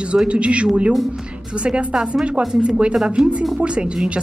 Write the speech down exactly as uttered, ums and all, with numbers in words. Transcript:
dezoito de julho. Se você gastar acima de quatrocentos e cinquenta, dá vinte e cinco por cento, gente.